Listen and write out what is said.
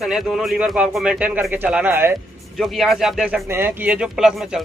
है, दोनों लीवर को आपको मेंटेन करके चलाना है, जो कि यहाँ से आप देख सकते हैं कि ये जो प्लस में चल।